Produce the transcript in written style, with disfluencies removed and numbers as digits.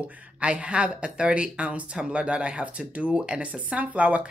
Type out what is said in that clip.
I have a 30-ounce tumbler that I have to do, and it's a sunflower.